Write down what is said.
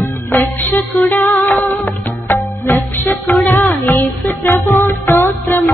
రక్షకుడా రక్షకుడా యేసు ప్రభో స్తోత్రము.